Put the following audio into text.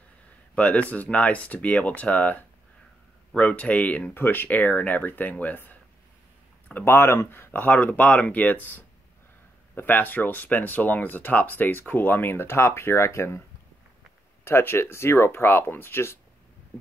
But this is nice to be able to rotate and push air and everything with. The bottom, the hotter the bottom gets, the faster it'll spin so long as the top stays cool. I mean, the top here, I can touch it, zero problems. Just